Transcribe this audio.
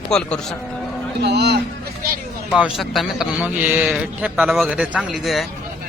Call करू शकता. पाहू शकता मित्रांनो, हे ठेप्याला वगैरे चांगली गाय आहे.